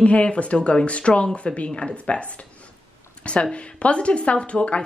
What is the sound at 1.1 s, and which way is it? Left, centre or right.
Speech, left.